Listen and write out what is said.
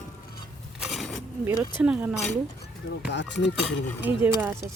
বেরোচ্ছে না কেন আলু? গাছ নেই তো। এই যে গাছ আছে।